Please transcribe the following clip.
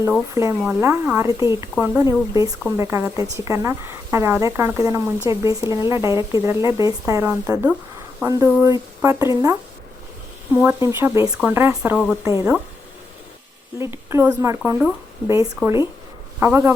Low flame ಅಲ್ಲ, ಆ ರೀತಿ ಇಟ್ಕೊಂಡು ನೀವು ಬೇಯಿಸ್ಕೊಬೇಕಾಗತ್ತೆ ಚಿಕನ್ನ. ನಾವು ಯಾವುದೇ ಕಾರಣಕ್ಕೂ ಇದನ್ನು ಮುಂಚೆ ಬೇಯಿಸಿಲ್ಲ, ಡೈರೆಕ್ಟ್ ಇದರಲ್ಲೇ ಬೇಯಿಸ್ತಾ ಇರೋವಂಥದ್ದು. ಒಂದು 20ರಿಂದ 30 ನಿಮಿಷ ಬೇಯಿಸ್ಕೊಂಡ್ರೆ ಸರೋಗುತ್ತೆ ಇದು. ಲಿಡ್ ಕ್ಲೋಸ್ ಮಾಡಿಕೊಂಡು ಬೇಯಿಸ್ಕೊಳ್ಳಿ. ಅವಾಗ.